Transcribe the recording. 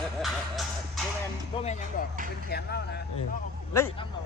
บ่แม่นหยังดอก เป็นแขนเล่านะ เออ แล้ว